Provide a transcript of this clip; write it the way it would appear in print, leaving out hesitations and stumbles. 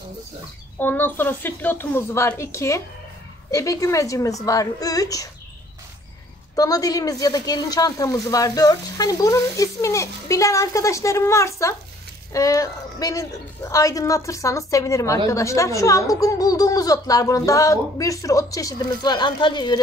Ondan sonra sütlü otumuz var 2. Ebe gümecimiz var 3. Dana dilimiz ya da gelin çantamız var 4. Hani bunun ismini bilen arkadaşlarım varsa beni aydınlatırsanız sevinirim arkadaşlar. Şu an bugün bulduğumuz otlar bunun. Daha bir sürü ot çeşidimiz var. Antalya.